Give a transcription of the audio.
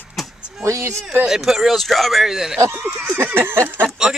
What are you spitting? They put real strawberries in it. Look.